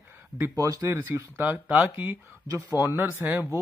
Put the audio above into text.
depository receipts, ताकि जो foreigners हैं वो